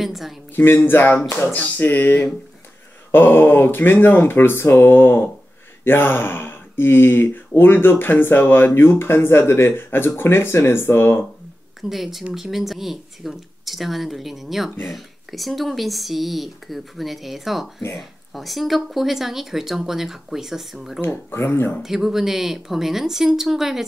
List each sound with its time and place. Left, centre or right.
0.0 s speech: centre
0.6 s speech: left
11.9 s speech: centre
21.0 s speech: left
21.8 s speech: centre